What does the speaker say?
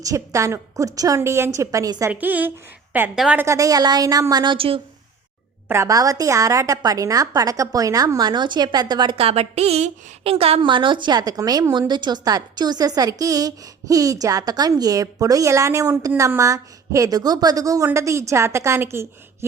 చెప్తాను, కూర్చోండి అని చెప్పనేసరికి పెద్దవాడు కదా ఎలా అయినా మనోజు. ప్రభావతి ఆరాట పడినా పడకపోయినా మనోజే పెద్దవాడు కాబట్టి ఇంకా మనోజ్ జాతకమే ముందు చూస్తారు. చూసేసరికి ఈ జాతకం ఎప్పుడూ ఇలానే ఉంటుందమ్మా, ఎదుగు పొదుగు ఉండదు ఈ జాతకానికి.